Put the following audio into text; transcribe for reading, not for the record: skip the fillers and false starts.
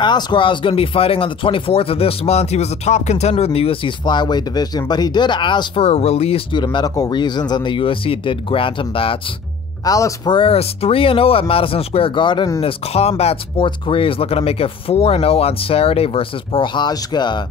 Askarov is going to be fighting on the 24th of this month. He was the top contender in the UFC's flyweight division, but he did ask for a release due to medical reasons, and the UFC did grant him that. Alex Pereira is 3-0 at Madison Square Garden in his combat sports career. He's looking to make it 4-0 on Saturday versus Prochazka.